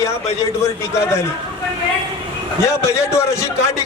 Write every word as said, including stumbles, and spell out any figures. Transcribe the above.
या बजेटवर टीका झाली. या बजेटवर अशी का टीका?